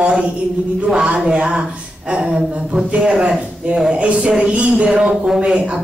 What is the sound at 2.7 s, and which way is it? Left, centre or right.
A woman's voice, centre.